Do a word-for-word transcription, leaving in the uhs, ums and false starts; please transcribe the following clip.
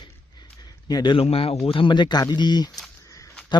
เนี่ยเดินลงมาโอ้โหทำบรรยากาศดีๆทำ